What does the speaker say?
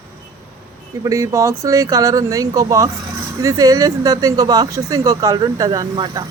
ఇప్పుడు ఈ బాక్స్లో ఈ కలర్ ఉంది, ఇంకో బాక్స్ ఇది సేల్ చేసిన తర్వాత ఇంకో బాక్స్ వస్తే ఇంకో కలర్ ఉంటుంది అనమాట.